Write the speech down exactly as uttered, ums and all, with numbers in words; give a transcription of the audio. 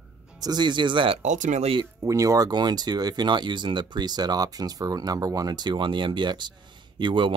It's as easy as that. Ultimately, when you are going to, if you're not using the preset options for number one and two on the M B X, you will